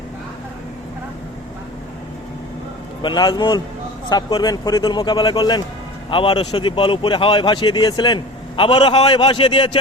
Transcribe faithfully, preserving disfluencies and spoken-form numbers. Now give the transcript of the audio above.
এবার নাজমুল সাফ করবেন, ফরিদুল মোকাবেলা করলেন, আবারও সজীব বল উপরে হাওয়ায় ভাসিয়ে দিয়েছিলেন, আবারও হাওয়ায় ভাসিয়ে দিয়েছে।